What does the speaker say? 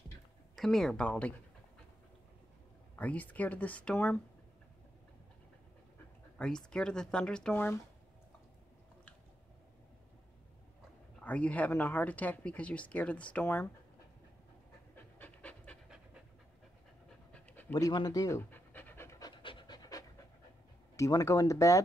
Come here, Baldy. Are you scared of the storm? Are you scared of the thunderstorm? Are you having a heart attack because you're scared of the storm? What do you want to do? Do you want to go into bed?